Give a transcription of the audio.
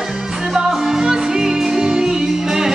是无情。